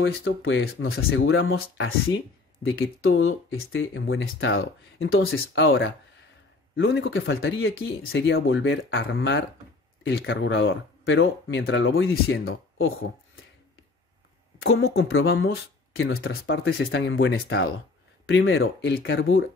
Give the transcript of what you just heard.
Esto pues nos aseguramos así de que todo esté en buen estado. Entonces, ahora, lo único que faltaría aquí sería volver a armar el carburador. Pero mientras lo voy diciendo, ojo, ¿cómo comprobamos que nuestras partes están en buen estado? Primero, el carbur.